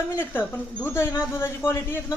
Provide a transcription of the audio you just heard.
कमी निघतं, पण दूध आहे ना, दुधाची क्वालिटी एकदम.